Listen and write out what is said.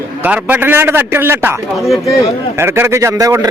കറുപ്പേട്ടനാണ്ട് തട്ടില്ലട്ടാ, ഇടക്കിടക്ക് ചന്ത കൊണ്ട്.